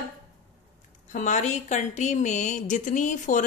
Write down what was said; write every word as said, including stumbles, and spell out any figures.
हमारी कंट्री में जितनी फॉरेन।